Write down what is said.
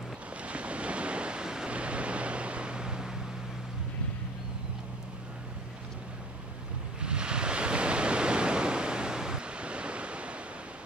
(no speech)